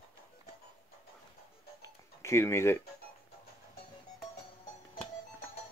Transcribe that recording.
Cue the music.